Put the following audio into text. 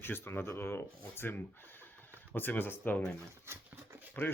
Чисто над оцими заставними.